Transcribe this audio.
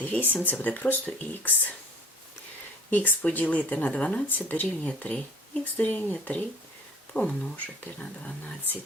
8, це буде просто х. Х поділити на 12 дорівнює 3. Х дорівнює 3 помножити на 12.